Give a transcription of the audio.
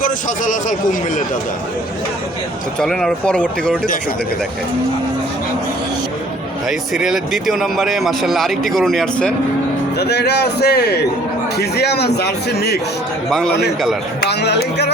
গরু সচরাচর কম মিলে দাদা। তো চলেন আমরা পরবর্তী গরুটি দর্শকদেরকে দেখাই। ভাই, সিরিয়ালের দ্বিতীয় নম্বরে মার্শাল্লাহ আরেকটি গরু নিয়ে আসছেন। দাদা, এটা হচ্ছে ফ্রিজিয়ান আর jersey mix. Bangla link colour. Bangla linker.